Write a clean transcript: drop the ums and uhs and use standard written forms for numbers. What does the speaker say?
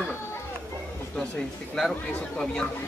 Entonces, claro que eso todavía no.